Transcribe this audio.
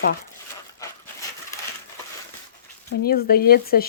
Мені здається,